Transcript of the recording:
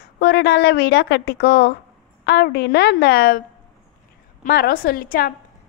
ஒரு நல்ல வீடாக கட்டிக்கோ அப்படின்னு அந்த மரம் சொல்லிச்சாம்.